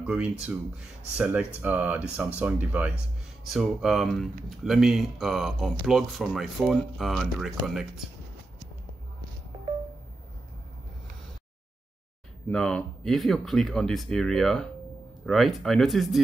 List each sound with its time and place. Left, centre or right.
0.0 s speech: centre
12.4 s speech: centre